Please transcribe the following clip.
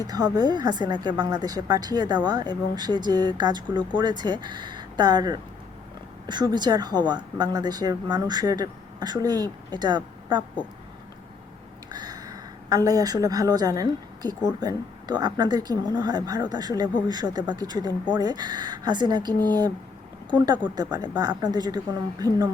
হবে হাসিনাকে বাংলাদেশে পাঠিয়ে দেওয়া এবং সে যে কাজগুলো করেছে তার সুবিচার হওয়া বাংলাদেশের মানুষের আসলেই এটা প্রাপ্য। আল্লাহ আসলে ভালো জানেন কি করবেন। তো আপনাদের কি মনে হয় ভারত আসলে ভবিষ্যতে বা কিছুদিন পরে হাসিনাকে নিয়ে কোনটা করতে পারে, বা আপনাদের যদি কোনো ভিন্ন